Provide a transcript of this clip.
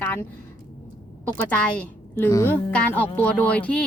การ ตกใจหรือการออกตัวโดยที่